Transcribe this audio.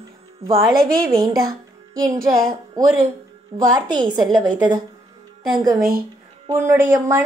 வாழவே வேண்டாம் என்ற ஒரு வார்த்தையை சொல்ல வைத்தது. தங்கமே, உன்னுடைய மன